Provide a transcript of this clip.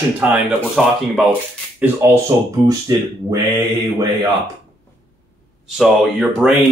Time that we're talking about is also boosted way, way up. So your brain